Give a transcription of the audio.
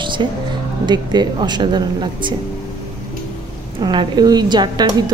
আসছে, দেখতে অসাধারণ লাগছে। আর ওই জারটার ভিতর।